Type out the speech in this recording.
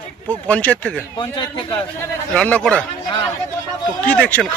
পঞ্চায়েত থেকে? পঞ্চায়েত থেকে আসে। রান্না করা? হ্যাঁ। তো কি দেখছেন?